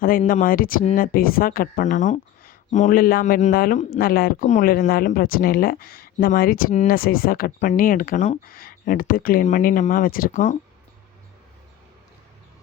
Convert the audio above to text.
அதை இந்த மாதிரி சின்ன பீஸாக கட் பண்ணணும். முள் இல்லாமல் இருந்தாலும் நல்லாயிருக்கும், முள் இருந்தாலும் பிரச்சனை இல்லை. இந்த மாதிரி சின்ன சைஸாக கட் பண்ணி எடுக்கணும். எடுத்து க்ளீன் பண்ணி நம்ம வச்சுருக்கோம்.